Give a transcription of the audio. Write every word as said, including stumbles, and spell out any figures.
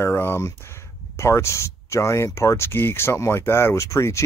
Um, Parts Giant, Parts Geek, something like that. It was pretty cheap.